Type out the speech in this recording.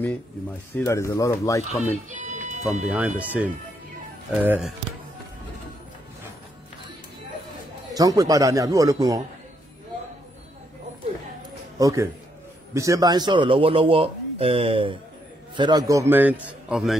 Me, you might see that there's a lot of light coming from behind the scene. Tí wọ́n ń pè padà ní àbí wọ́n ló pè wọ́n? Ok, bí ṣe ń bá yín sọ̀rọ̀ lọ́wọ́lọ́wọ́, federal government of Nigeria.